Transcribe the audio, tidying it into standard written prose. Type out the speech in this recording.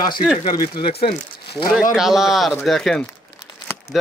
80 টাকার ভিতরে দেখছেন? ওরে কালার দেখেন।